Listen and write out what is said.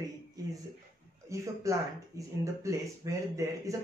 If a plant is in the place where there is a